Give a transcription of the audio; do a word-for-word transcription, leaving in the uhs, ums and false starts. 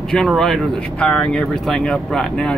Generator that's powering everything up right now.